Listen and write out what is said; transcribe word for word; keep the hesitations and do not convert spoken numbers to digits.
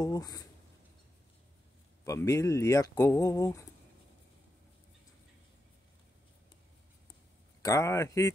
Pamilya ko. Kahit.